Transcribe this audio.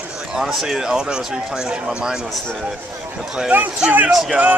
Honestly, all that was replaying through my mind was the play a few weeks ago.